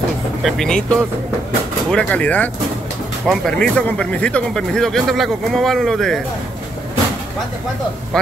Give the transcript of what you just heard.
Pepinitos, pura calidad. Con permiso, con permisito, con permisito. ¿Qué onda, flaco? ¿Cómo van los de...? ¿Cuánto?